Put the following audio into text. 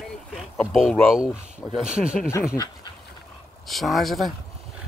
A bull roll. Like a size of it.